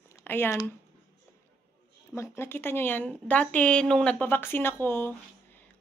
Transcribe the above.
Ayan. Nakita nyo yan? Dati, nung nagpa-vaccine ako,